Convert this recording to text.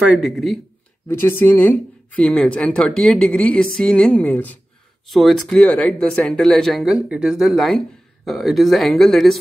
Degree, which is seen in females, and 38 degree is seen in males. So it's clear, right? The central edge angle, it is the line, it is the angle that is